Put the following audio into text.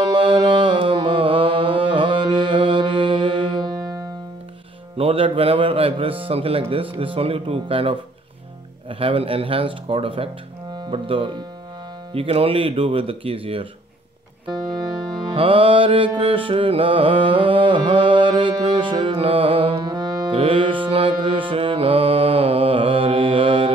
Rama, Hare Hare. Note that whenever I press something like this, it's only to kind of have an enhanced chord effect, but you can only do with the keys here. Hare Krishna, Hare Krishna, Krishna Krishna, Hare Hare.